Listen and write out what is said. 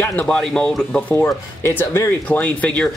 Gotten the body mold before. It's a very plain figure.